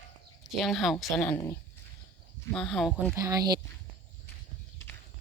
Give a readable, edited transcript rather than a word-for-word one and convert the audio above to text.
เจียงเห่าสนั่นนี่ หมาเห่าคนไปหาเห็ด